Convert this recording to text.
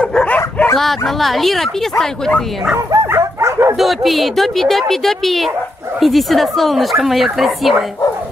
Ладно, ладно. Лира, перестань хоть ты. Допи, допи, допи, допи. Иди сюда, солнышко мое красивое.